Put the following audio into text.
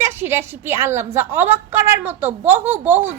বিদেশি রেসিপি আনলাম, যা অবাক করার মতো। বহু বহু।